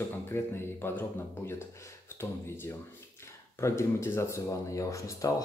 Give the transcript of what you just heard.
Конкретно и подробно будет в том видео. Про герметизацию ванны я уж не стал.